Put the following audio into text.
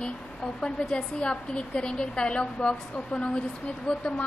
Open पे जैसे ही आप क्लिक करेंगे, एक dialogue box open होगा जिसमें वो तमाम।